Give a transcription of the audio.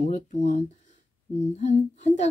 오랫동안 한 달.